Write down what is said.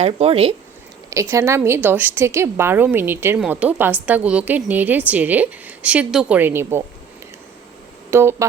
তারপরে এখানে আমি 10 থেকে 12 মিনিটের মতো পাস্তাগুলোকে নেড়ে চেড়ে সিদ্ধ করে নিব। তো।